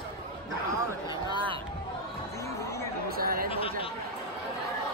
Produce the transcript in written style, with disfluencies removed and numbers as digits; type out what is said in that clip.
冇事，你冇事。